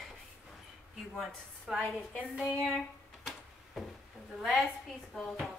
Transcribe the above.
You want to slide it in there. The last piece goes on